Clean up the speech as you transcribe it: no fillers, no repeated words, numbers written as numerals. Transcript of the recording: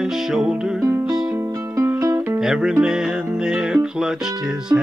Shoulders. Every man there clutched his